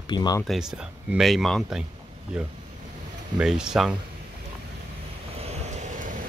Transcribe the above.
Big mountain is Mei Mountain here. Meishan.